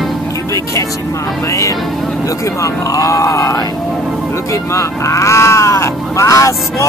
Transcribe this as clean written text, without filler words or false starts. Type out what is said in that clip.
You been catching my man. Look at my eye. Look at my eye. My eye.